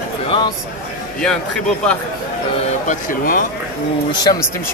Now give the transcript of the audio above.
Conférence. Il y a un très beau parc pas très loin والشمس تمشي.